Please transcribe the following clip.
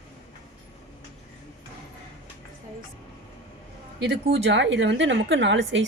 இது கூஜா. இதில் வந்து நமக்கு 4 சைஸ்.